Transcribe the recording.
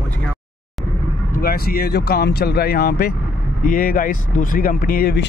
पहुँच गया। तो गाइस ये जो काम चल रहा है यहाँ पे, ये गाइस दूसरी कंपनी है, ये।